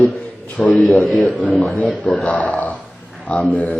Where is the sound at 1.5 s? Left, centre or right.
Left.